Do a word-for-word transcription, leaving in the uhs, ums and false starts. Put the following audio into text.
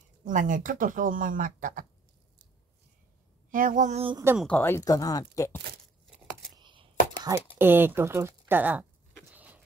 今ね、ちょっとそう思いました。ヘアゴムにしても可愛いかなって。はい、えーと、そしたら、